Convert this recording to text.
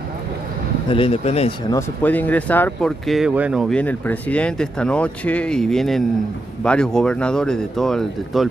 De la Independencia. No se puede ingresar porque, bueno, viene el presidente esta noche y vienen varios gobernadores de todo el